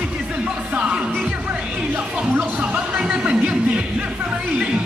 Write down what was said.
DJs del Barça, el DJ Rey y la fabulosa banda independiente, el FBI.